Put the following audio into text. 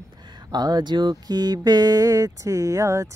আজও কি বেঁচে আছে?